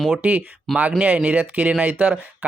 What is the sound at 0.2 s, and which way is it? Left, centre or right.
Speech, right.